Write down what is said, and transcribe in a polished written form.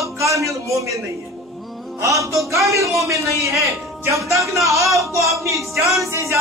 کامل مومن نہیں ہے، آپ تو کامل مومن نہیں ہے جب تک نہ آپ کو اپنی جان سے۔